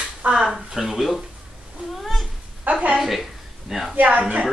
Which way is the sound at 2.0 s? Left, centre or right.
Centre.